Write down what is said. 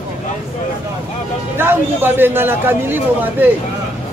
Ntango babenganaka milimo mabe.